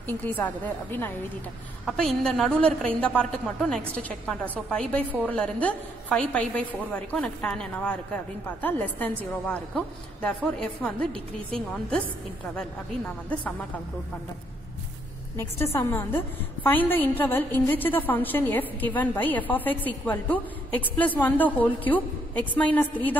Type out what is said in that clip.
Increase ஆகுது அப்படின்னு நான் எழுதிட்டேன். அப்போ இந்த நடுவில் இருக்கிற இந்த பார்ட்டுக்கு மட்டும் நெக்ஸ்ட் செக் பண்ணுறேன். So by by ஃபோர்லேருந்து 5 pi by 4 வரைக்கும் எனக்கு டேன் என்னவா இருக்குது அப்படின்னு பார்த்தா லெஸ் தென் ஜீரோவாக இருக்கும். தேர்ஃபோர் எஃப் வந்து decreasing on this interval அப்படின்னு நான் வந்து சம்ம கன்க்ளூட் பண்ணுறேன். நெக்ஸ்ட் சம் வந்து find the interval in which the function f given by f of x equal to x plus 1 the whole cube x minus 3 the